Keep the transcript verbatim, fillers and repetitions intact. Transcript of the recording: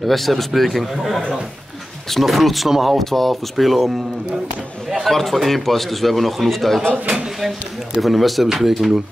De wedstrijdbespreking. Het is nog vroeg, het is nog maar half twaalf. We spelen om kwart voor één pas, dus we hebben nog genoeg tijd. Even een wedstrijdbespreking doen.